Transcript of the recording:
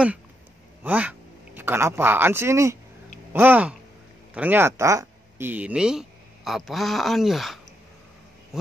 Wah, ikan apaan sih ini? Wah, ternyata ini apaan ya?